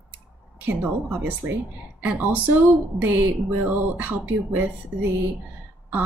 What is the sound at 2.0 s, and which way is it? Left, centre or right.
A woman's voice, right.